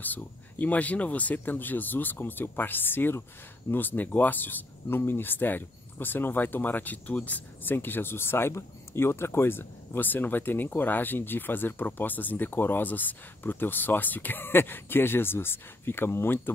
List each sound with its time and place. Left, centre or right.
0.0 s speech: left